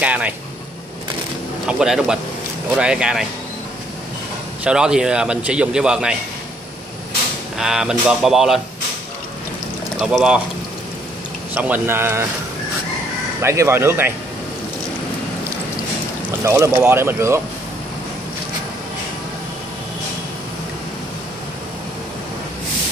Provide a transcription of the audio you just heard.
Ca này không có để trong bịch, đổ ra cái ca này. Sau đó thì mình sẽ dùng cái vợt này, mình vợt bo bo lên, vợt bo bo xong mình lấy cái vòi nước này mình đổ lên bo bo để mình rửa.